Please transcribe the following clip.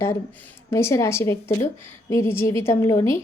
మేషరాశి వ్యక్తులు వీరి జీవితంలోని.